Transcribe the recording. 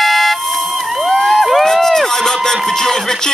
That's time up then for Jules Ritchie.